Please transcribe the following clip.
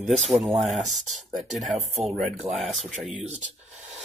This one last that did have full red glass, which I used.